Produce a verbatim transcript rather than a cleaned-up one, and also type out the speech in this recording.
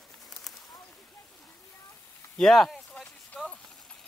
Yeah.